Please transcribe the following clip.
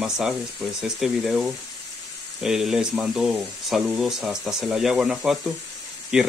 Más aves, pues este video les mando saludos hasta Celaya, Guanajuato. Y